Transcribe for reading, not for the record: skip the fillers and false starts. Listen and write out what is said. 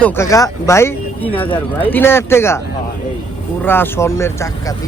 তো কাকা ভাই? 3000 ভাই। 3000 টাকা। পুরা স্বর্ণের চাক্কা।